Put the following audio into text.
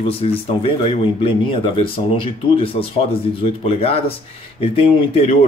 Vocês estão vendo aí o embleminha da versão Longitude, essas rodas de 18 polegadas. Ele tem um interior